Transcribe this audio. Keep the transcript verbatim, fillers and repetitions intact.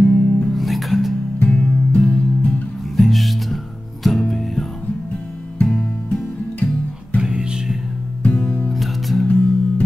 Nikad ništa dobio. Priđi da te.